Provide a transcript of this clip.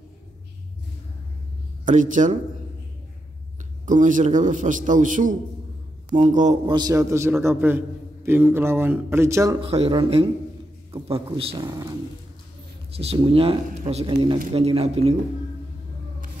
Rijal kum ing sira kabeh fastausu mongko wasiat sira kabeh bihim kelawan rijal khairan ing kebagusan. Sesungguhnya terus Kanjeng Nabi niku.